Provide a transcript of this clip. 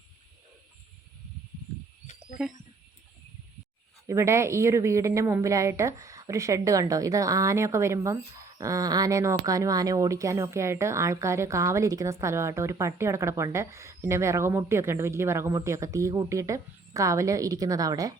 ഇവിടെ ഈ ഒരു വീടിന്റെ മുമ്പിലായിട്ട് ഒരു ഷെഡ് കണ്ടോ? ഇത് ആനയൊക്കെ വരുമ്പം ആനയെ നോക്കാനും ആനയെ ഓടിക്കാനും ഒക്കെ ആയിട്ട് ആൾക്കാർ കാവലിരിക്കുന്ന സ്ഥലമാട്ടോ. ഒരു പട്ടി അവിടെ കിടപ്പുണ്ട്. പിന്നെ വിറകുമുട്ടിയൊക്കെ ഉണ്ട്, വലിയ വിറകുമുട്ടിയൊക്കെ തീ കൂട്ടിയിട്ട് കാവൽ ഇരിക്കുന്നത് അവിടെ.